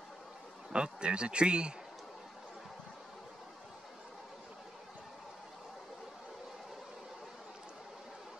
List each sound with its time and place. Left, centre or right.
0.7 s speech: right